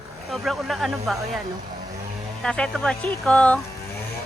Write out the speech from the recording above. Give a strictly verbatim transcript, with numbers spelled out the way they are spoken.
Sobrang ulan, ano ba? O yan, oh. Tapos ito ba, Chico?